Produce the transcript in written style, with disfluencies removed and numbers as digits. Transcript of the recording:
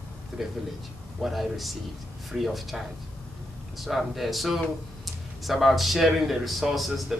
to the village what I received free of charge. So I'm there. So it's about sharing the resources, the